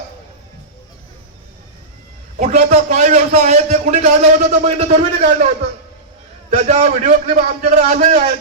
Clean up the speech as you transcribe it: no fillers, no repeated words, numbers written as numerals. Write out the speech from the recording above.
कुठला तर काय व्यवसाय आहे ते कुणी काढलं होतं? तर महेंद्र थोरवेने काढलं होतं. त्याच्या व्हिडिओ क्लिप आमच्याकडे आजही आहे.